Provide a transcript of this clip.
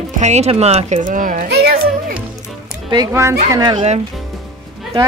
Painter markers, all right. Hey, those are mine. Big ones can have them.